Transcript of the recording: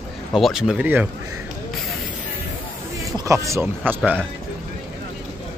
While watching my video. Fuck off, son. That's better.